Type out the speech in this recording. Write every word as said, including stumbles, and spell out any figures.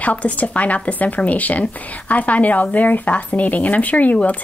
Helped us to find out this information. I find it all very fascinating, and I'm sure you will too.